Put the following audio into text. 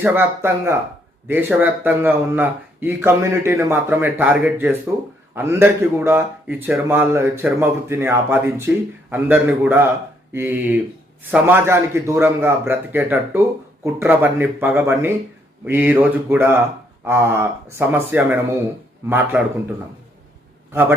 దేశవ్యాప్తంగా ఉన్న ఈ కమ్యూనిటీని మాత్రమే టార్గెట్ చేస్తూ అందరికీ కూడా ఈ చర్మవృత్తిని ఆపాదించి అందరినీ కూడా ఈ సమాజానికి దూరంగా బ్రతికేటట్టు కుట్రబన్ని పగబన్ని ఈ రోజు కూడా ఆ సమస్య మనము మాట్లాడుకుంటున్నాం. కాబట్టి.